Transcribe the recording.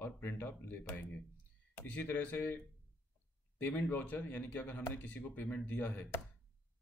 और प्रिंट आप ले पाएंगे। इसी तरह से पेमेंट वाउचर, यानी कि अगर हमने किसी को पेमेंट दिया है।